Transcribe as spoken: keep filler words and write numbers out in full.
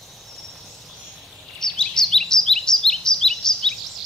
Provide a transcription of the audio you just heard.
(no speech)